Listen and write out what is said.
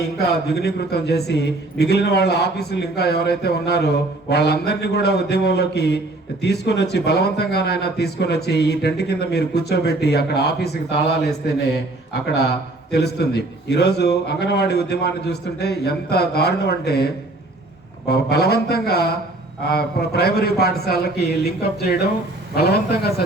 ఇంకా ద్విగుణీకృతం చేసి మిగిలిన వాళ్ళ ఆఫీసులు ఇంకా ఎవరైతే ఉన్నారో వాళ్ళందరినీ కూడా ఉద్యమంలోకి తీసుకొని వచ్చి, బలవంతంగానైనా తీసుకొని వచ్చి ఈ టెంట్ కింద మీరు కూర్చోబెట్టి అక్కడ ఆఫీసుకి తాళాలు వేస్తేనే అక్కడ తెలుస్తుంది. ఈరోజు అంగన్వాడీ ఉద్యమాన్ని చూస్తుంటే ఎంత దారుణం అంటే బలవంతంగా ప్రైమరీ పాఠశాలకి లింకప్ చేయడం, బలవంతంగా.